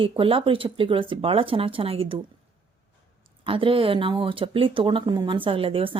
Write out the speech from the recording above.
ಈ ಕೊಲ್ಲಾಪುರಿ ಚಪ್ಪಲಿಗಳು ಭಾಳ ಚೆನ್ನಾಗಿ ಚೆನ್ನಾಗಿದ್ದವು. ಆದರೆ ನಾವು ಚಪ್ಪಲಿ ತೊಗೊಳಕ್ಕೆ ನಮಗೆ ಮನಸ್ಸಾಗಲ್ಲ ದೇವಸ್ಥಾನ.